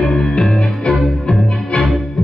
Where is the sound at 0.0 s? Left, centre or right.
Left.